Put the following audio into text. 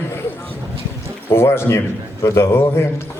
Поважні педагоги.